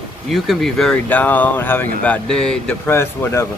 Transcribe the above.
You can be very down, having a bad day, depressed, whatever.